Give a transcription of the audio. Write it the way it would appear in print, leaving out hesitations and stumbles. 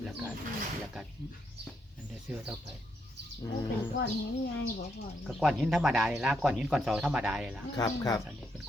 แล้วก็อันได้เสื้อเข้าไป เป็นก้อนหินใหญ่บ่พ่อ ก็ก้อนหินธรรมดานี่ละก้อนหินก้อนเสาธรรมดานี่ละ ครับครับ อันนี้เป็น